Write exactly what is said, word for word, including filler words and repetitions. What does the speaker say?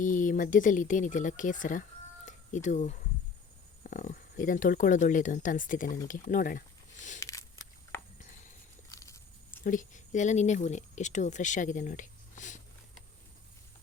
ಈ ಮಧ್ಯದಲ್ಲಿ ಇದೇನಿದೆಯಲ್ಲ ಕೇಸರ, ಇದು ಇದನ್ನು ತೊಳ್ಕೊಳ್ಳೋದು ಒಳ್ಳೆಯದು ಅಂತ ಅನಿಸ್ತಿದೆ ನನಗೆ. ನೋಡೋಣ. ನೋಡಿ, ಇದೆಲ್ಲ ನಿನ್ನೆ ಹೂನೇ, ಎಷ್ಟು ಫ್ರೆಶ್ ಆಗಿದೆ ನೋಡಿ.